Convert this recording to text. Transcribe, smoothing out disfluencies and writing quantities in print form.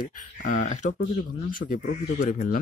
একটা অপ্রকৃত ভগ্নাংশকে প্রকৃত করে ফেললাম।